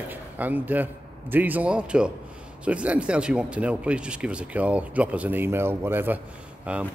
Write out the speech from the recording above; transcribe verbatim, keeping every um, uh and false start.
And uh, diesel auto. So if there's anything else you want to know, please just give us a call, drop us an email, whatever. Um,